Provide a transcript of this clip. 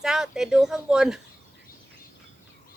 เจ้า แต่ดูข้างบน